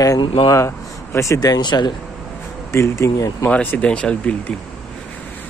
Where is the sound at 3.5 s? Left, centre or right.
Centre.